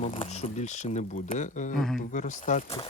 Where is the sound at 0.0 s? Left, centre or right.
Centre.